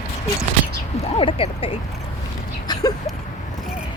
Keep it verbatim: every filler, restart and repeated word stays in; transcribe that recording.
ഇതാ അവിടെ കിടത്തേ.